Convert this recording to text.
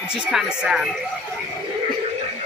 It's just kind of sad.